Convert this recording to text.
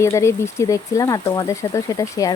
দাঁড়িয়ে বৃষ্টি দেখছিলাম আর তোমাদের সাথেও সেটা শেয়ার।